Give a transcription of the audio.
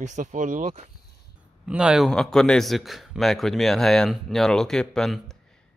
Visszafordulok. Na jó, akkor nézzük meg, hogy milyen helyen nyaralok éppen.